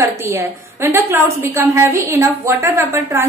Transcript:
करती है। When the clouds become heavy enough, water vapour.